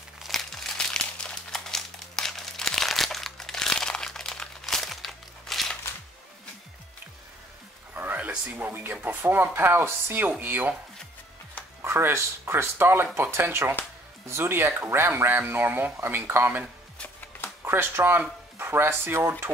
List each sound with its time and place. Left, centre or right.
0.2 s crumpling: centre
7.9 s a sound: right
8.5 s speech: right
11.8 s speech: right
17.6 s speech: right